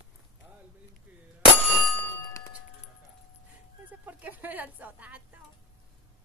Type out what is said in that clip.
Ah, él me dijo que era. No sé por qué me alzó tanto.